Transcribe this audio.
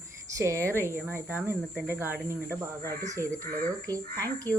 Share ചെയ്യണം. ഇതാണ് ഇന്നത്തെ എന്റെ ഗാർഡനിങ്ങിന്റെ ഭാഗമായിട്ട് ചെയ്തിട്ടുള്ളത്. Okay, thank you.